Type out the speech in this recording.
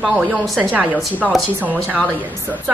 帮我用剩下的油漆帮我漆成我想要的颜色。